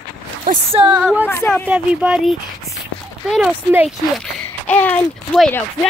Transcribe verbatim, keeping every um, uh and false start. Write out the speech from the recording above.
What's up? What's up, everybody? Spinal Snake here. And wait up.